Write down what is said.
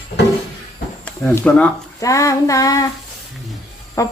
แต่ตัวเนาะ จ้าคุณตา